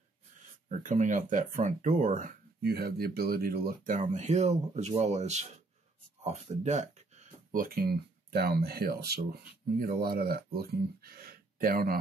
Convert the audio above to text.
or coming out that front door, you have the ability to look down the hill as well as off the deck looking down the hill. So you get a lot of that looking down off.